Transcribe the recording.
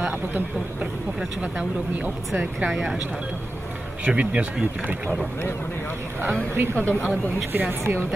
A potom pokračovať na úrovni obce, kraja a štátu. Čiže vy dnes idete príkladom. Príkladom alebo inšpiráciou.